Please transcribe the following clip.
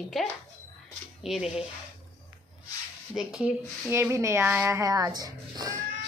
ठीक है, ये रहे, देखिए ये भी नया आया है आज।